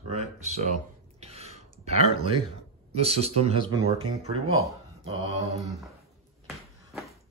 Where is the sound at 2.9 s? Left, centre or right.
Right.